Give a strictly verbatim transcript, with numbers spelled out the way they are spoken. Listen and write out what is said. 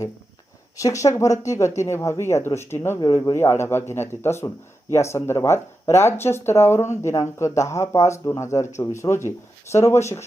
शिक्षक भरती गतीने व्हावी या दृष्टीनं वेळोवेळी आढावा घेण्यात येत असून या संदर्भात राज्य स्तरावरून दिनांक दहा पाच दोन हजार चोवीस रोजी सर्व शिक्षक.